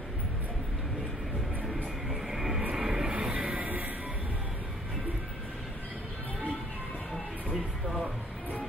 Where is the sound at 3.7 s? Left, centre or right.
Right.